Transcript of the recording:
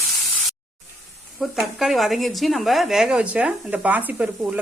இப்போ தக்காளி வதங்கிடுச்சு. நம்ம வேக வச்ச அந்த பாசிப்பருப்பு.